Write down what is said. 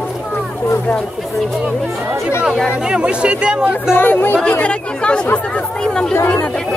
Ні, ми ще йдемо до Ми йдіть родниками, просто тут стоїмо, нам людей треба.